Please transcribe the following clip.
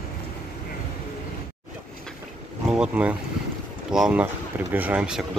Ну вот мы плавно приближаемся к